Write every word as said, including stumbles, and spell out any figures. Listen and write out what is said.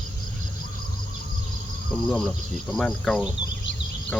รวมๆแล้วก็สิประมาณเก้า เก้า